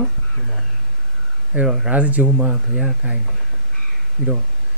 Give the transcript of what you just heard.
အဲ့တော့ရာဇဂြိုဟ်မှာဘုရားကိုင်းတယ်ပြီးတော့။